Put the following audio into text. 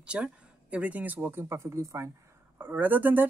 Everything is working perfectly fine. Rather than that,